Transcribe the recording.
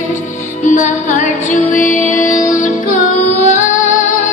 My heart will go on.